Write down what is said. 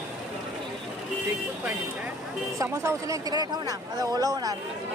समोसा उचलून तिकडे ठेव ना, आता ओला होणार.